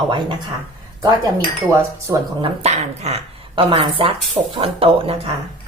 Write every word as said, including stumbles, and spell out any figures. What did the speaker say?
เอาไว้นะคะ ก็จะมีตัวส่วนของน้ำตาลค่ะ ประมาณสักหกช้อนโต๊ะนะคะ